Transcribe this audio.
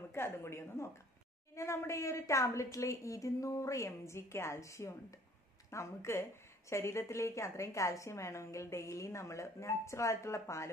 നമുക്ക് അതും കൂടി ഒന്ന് നോക്കാം. പിന്നെ നമ്മുടെ ഈ ഒരു ടാബ്ലറ്റിൽ 200 mg calcium ഉണ്ട്. നമുക്ക് ശരീരത്തിലേക്ക് അത്രയും കാൽഷ്യം വേണമെങ്കിൽ ഡെയിലി നമ്മൾ നാച്ചുറലായിട്ടുള്ള പാൽ.